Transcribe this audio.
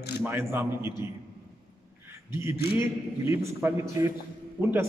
Gemeinsame Idee. Die Idee, die Lebensqualität und das